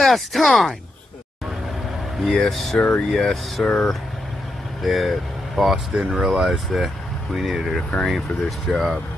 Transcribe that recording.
Last time. Yes, sir. Yes, sir. The boss didn't realize that we needed a crane for this job.